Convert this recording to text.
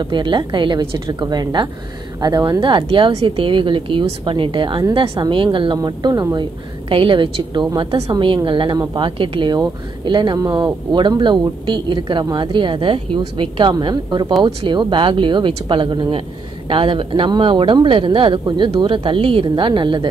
பேரில் கையில் வச்சுட்டு இருக்க வேண்டாம். அதை வந்து அத்தியாவசிய தேவைகளுக்கு யூஸ் பண்ணிட்டு அந்த சமயங்களில் மட்டும் நம்ம கையில் வச்சுக்கிட்டோம். மற்ற சமயங்களில் நம்ம பாக்கெட்லேயோ இல்லை நம்ம உடம்புல ஒட்டி இருக்கிற மாதிரி அதை யூஸ் வைக்காம ஒரு பவுச்லேயோ பேக்லேயோ வச்சு பழகணுங்க. அதை நம்ம உடம்புல இருந்து அது கொஞ்சம் தூரம் தள்ளி இருந்தால் நல்லது.